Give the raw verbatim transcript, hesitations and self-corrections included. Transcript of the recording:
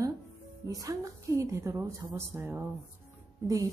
이 삼각형이 되도록 접었어요. 근데 이